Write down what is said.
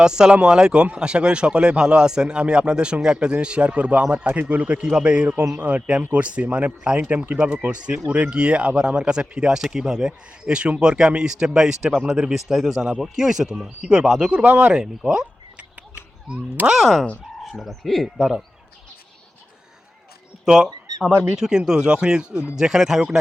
আসসালামু আলাইকুম, আশা করি সকলেই ভালো আছেন। আমি আপনাদের সঙ্গে একটা জিনিস শেয়ার করব, আমার পাখিগুলোকে কিভাবে এরকম ট্যাম করছি, মানে ফ্লাইং ট্যাম কিভাবে করছি, উড়ে গিয়ে আবার আমার কাছে ফিরে আসে কিভাবে, এ সম্পর্কে আমি step by step আপনাদের বিস্তারিত জানাবো। কি হয়েছে তোমার? কি করবো? আদর করবো আমারে? নিকো না শোনা পাখি, দাঁড়াও। তো আমার মিঠু কিন্তু যখনই যেখানে থাকুক না।